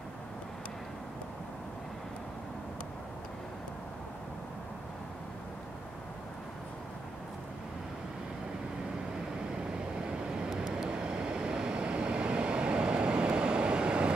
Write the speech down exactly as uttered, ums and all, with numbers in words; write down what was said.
(no speech)